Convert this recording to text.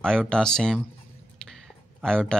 Iota same, iota.